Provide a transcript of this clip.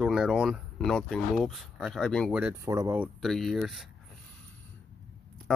Turn it on, nothing moves. I've been with it for about 3 years.